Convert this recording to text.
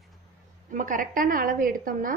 நம்ம கரெக்டான அளவு எடுத்தோம்னா.